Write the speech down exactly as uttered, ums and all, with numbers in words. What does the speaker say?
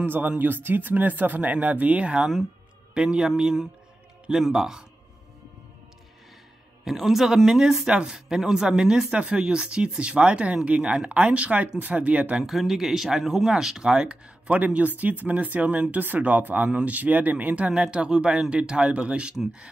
Unseren Justizminister von N R W, Herrn Benjamin Limbach. Wenn unsere Minister, wenn unser Minister für Justiz sich weiterhin gegen ein Einschreiten verwehrt, dann kündige ich einen Hungerstreik vor dem Justizministerium in Düsseldorf an und ich werde im Internet darüber im Detail berichten.